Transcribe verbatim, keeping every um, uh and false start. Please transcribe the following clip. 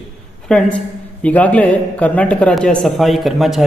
Friends, ಈಗಾಗಲೇ ಕರ್ನಾಟಕ ರಾಜ್ಯ ಸಫಾಯಿ ಕರ್ಮಚಾರಿ.